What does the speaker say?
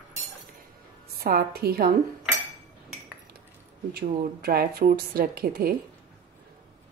साथ ही हम जो ड्राई फ्रूट्स रखे थे।